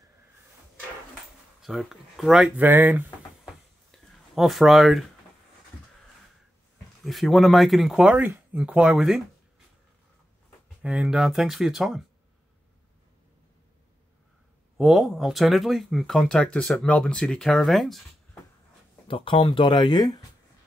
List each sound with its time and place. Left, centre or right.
1.6 s speech: centre
3.9 s a sound: centre
4.4 s speech: centre
7.1 s speech: centre
10.8 s speech: centre
14.8 s speech: centre
19.0 s speech: left